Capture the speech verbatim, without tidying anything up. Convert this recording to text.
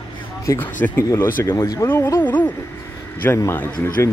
Che cosa? Io lo so che mo dico, già immagino, già immagino.